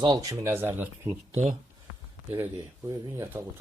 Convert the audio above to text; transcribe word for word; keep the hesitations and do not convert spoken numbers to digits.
Zal kimi nəzərdə tutulubdur. Belə deyək. Bu evin yataq otağı.